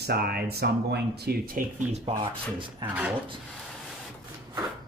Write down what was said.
Side, so I'm going to take these boxes out.